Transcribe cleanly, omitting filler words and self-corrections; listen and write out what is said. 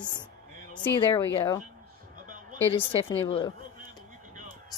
See, there we go. It is Tiffany blue.